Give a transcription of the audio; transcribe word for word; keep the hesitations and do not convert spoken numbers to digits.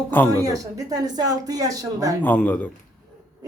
Anladım. Yaşında, bir tanesi altı yaşında. Anladım.